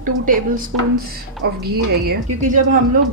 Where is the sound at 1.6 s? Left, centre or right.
Right.